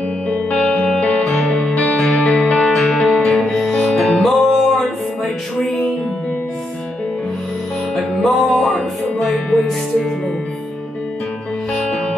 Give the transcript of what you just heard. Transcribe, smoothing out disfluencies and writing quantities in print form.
I mourn for my dreams, I mourn for my wasted love.